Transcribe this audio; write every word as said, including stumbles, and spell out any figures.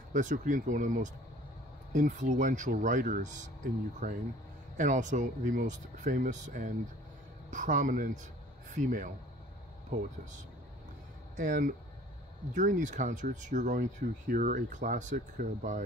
Lesya Ukrainka, one of the most influential writers in Ukraine, and also the most famous and prominent female poetess. And during these concerts, you're going to hear a classic uh, by